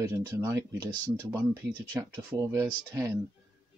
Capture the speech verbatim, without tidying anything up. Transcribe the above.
And tonight we listen to First Peter chapter four verse ten.